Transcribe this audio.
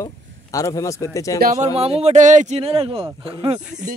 আরো ফেমাস করতে চাই। এটা আমার মামু বটে, চিনে রাখো।